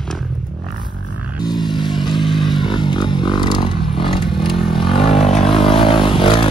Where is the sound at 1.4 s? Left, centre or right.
Centre.